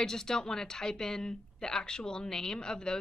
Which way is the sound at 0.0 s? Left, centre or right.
Centre.